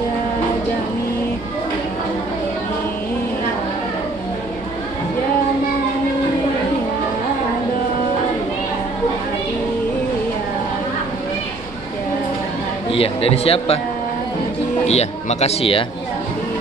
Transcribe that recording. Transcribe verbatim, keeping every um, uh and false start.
Ya Jami, Ya Mani, Ya Dar, Ya Hadi, Ya Iya, dari siapa? Iya, makasih ya.